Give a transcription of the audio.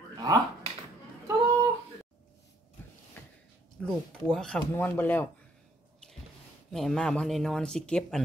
Ja. ลูกผัวเขานอนบ่แล้ว แม่มาบ่ทันได้นอน สิเก็บอัน